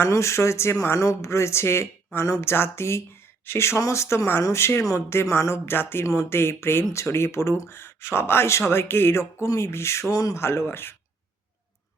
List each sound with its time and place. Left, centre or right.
0.0 s speech: left
10.1 s speech: left
10.3 s speech: left